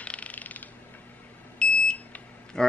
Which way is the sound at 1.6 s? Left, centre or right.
Centre.